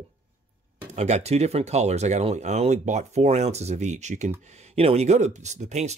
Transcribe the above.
I've got two different colors. I only bought 4 ounces of each. You can, you know, when you go to the paint